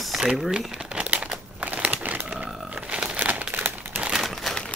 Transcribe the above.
Savory.